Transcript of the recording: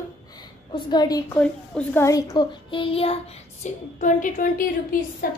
उस गाड़ी को ले लिया। 20-20 रुपीज़ सब।